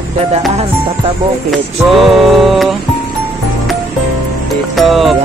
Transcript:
Dadaan, tatabok, let's go. Dito.